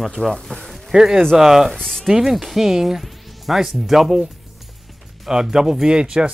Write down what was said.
Much about. Here is Stephen King, nice double VHS.